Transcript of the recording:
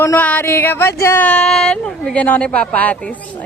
Kunwari ka pa dyan. Bigyan ako ni Papa Atis.